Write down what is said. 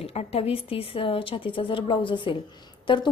28-30 छातीचा जर ब्लाऊज असेल तर.